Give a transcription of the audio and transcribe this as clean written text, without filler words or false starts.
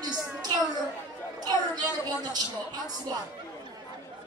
This Carrier, Carrier National, Answer.